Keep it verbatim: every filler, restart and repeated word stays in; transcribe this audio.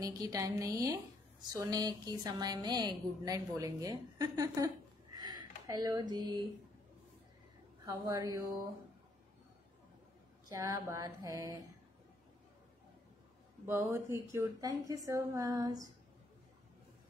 की टाइम नहीं है, सोने की समय में गुड नाइट बोलेंगे। Hello ji, how are you? क्या बात है, बहुत ही cute, thank you so much.